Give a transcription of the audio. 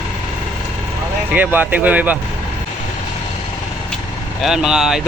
Sige, buhatin ko yung iba. Ayan mga idol.